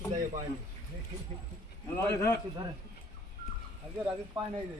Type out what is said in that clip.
আজকে রাজীব পায় নাই।